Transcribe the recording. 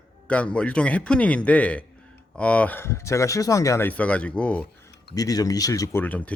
그러니까 뭐 일종의 해프닝인데 제가 실수한 게 하나 있어가지고 미리 좀 이실직고를 좀.